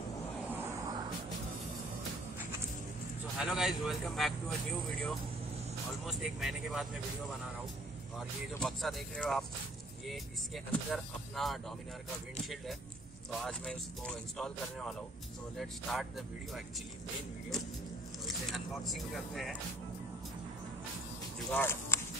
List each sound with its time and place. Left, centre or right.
0.5 s a sound: centre
3.3 s speech: centre
6.0 s speech: centre
8.5 s speech: centre
13.4 s speech: centre
18.2 s speech: centre
21.5 s speech: centre